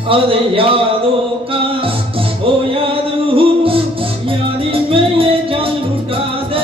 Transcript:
अरे यारों का ओ यार हूँ, यारी में ये जान लुटा।